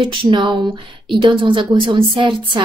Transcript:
Idącą za głosem serca.